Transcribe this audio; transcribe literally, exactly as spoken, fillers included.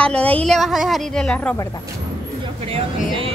A lo de ahí le vas a dejar ir el arroz, ¿verdad? Yo creo, no sé.